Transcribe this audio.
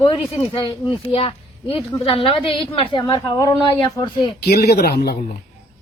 বই দিছে নিচিয়া ইট জানলা বাদে ইট মারছে, আমার খাবার ইয়া পড়ছে। কে লিগে তারা হামলা করলো?